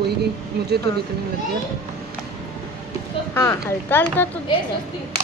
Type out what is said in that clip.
हो ही गई, मुझे तो दिखने लग गया। हाँ, हल्का हल्का तो दिख रहा है।